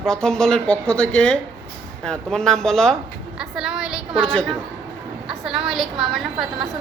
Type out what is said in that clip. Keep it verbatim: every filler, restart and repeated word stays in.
প্রথম দলের পক্ষ থেকে, হ্যাঁ, তোমার নাম বলো। আসসালামু আলাইকুম। আমার নাম পরিচয় দিও। আসসালামু আলাইকুম, আমার নাম ফাতেমা।